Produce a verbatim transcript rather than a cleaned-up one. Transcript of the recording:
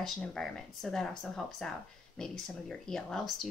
Environment. So that also helps out maybe some of your E L L students.